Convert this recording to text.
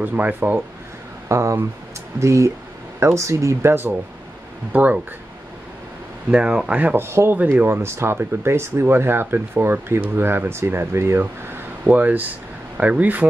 Was my fault. The LCD bezel broke. Now, I have a whole video on this topic, but basically what happened, for people who haven't seen that video, was I reformed.